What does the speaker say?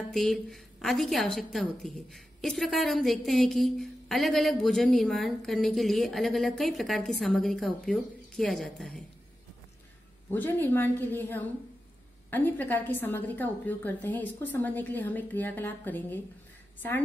तेल आदि की आवश्यकता होती है। इस प्रकार हम देखते हैं कि अलग अलग भोजन निर्माण करने के लिए अलग अलग कई प्रकार की सामग्री का उपयोग किया जाता है। भोजन निर्माण के लिए हम अन्य प्रकार की सामग्री का उपयोग करते हैं। इसको समझने के लिए हम एक क्रियाकलाप करेंगे।